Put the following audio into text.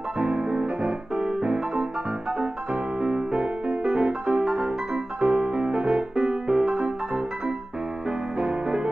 (no speech)